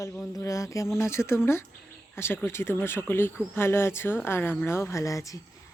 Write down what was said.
বন্ধুরা, কেমন আছো তোমরা? আশা করছি তোমরা সকলেই খুব ভালো আছো আর আমরাও ভালো আছি।